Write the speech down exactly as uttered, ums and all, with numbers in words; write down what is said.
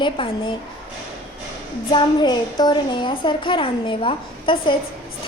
पाने, जांभळे, तोरणे यासारखा रानमेवा तसेच.